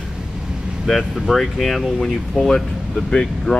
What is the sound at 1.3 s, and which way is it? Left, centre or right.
Speech, centre.